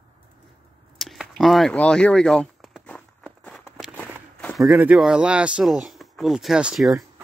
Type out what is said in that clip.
All right, well, here we go. We're going to do our last little test here.